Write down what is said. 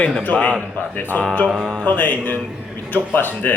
쪽에 있는 밭. 있는 밭. 네, 서쪽 편에 있는 위쪽 밭인데.